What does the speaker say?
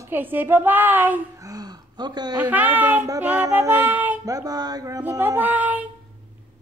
Okay, say bye-bye. Okay, hold on. Bye-bye. Bye-bye. Bye-bye, Grandma. Bye-bye.